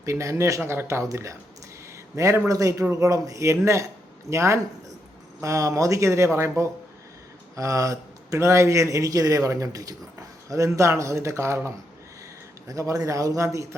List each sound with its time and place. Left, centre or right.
0.0 s speech: right
0.6 s speech: right
7.5 s speech: right
12.6 s speech: right